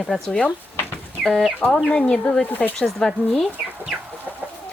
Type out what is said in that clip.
Pracują. One nie były tutaj przez 2 dni.